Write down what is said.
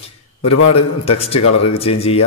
ഒരുപാട് text colour change ചെയ്യുക.